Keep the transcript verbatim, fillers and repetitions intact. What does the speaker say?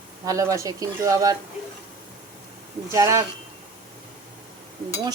ভালোবাসে, কিন্তু আবার যারা।